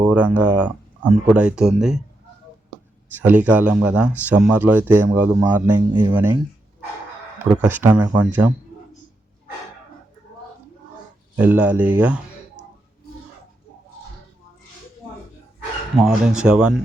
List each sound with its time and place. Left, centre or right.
0.0 s speech: centre
3.2 s speech: centre
7.3 s speech: centre
11.3 s speech: centre
16.0 s speech: centre